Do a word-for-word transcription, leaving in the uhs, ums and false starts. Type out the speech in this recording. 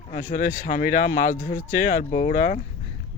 আসলে স্বামীরা মাছ ধরছে আর বউরা।